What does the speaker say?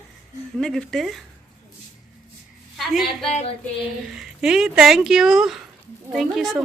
என்ன gift? ஏய், thank you, thank you so.